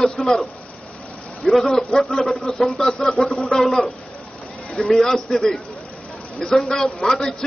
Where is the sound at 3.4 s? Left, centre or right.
Centre.